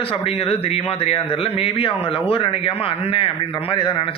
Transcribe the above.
அப்படிங்கிறது தெரியுமா தெரியாதுன்னு தெரியல. மேபி அவங்க லவ்வர் நினைக்காம அண்ணன் அப்படின்ற மாதிரி ஏதாவது நினச்சி.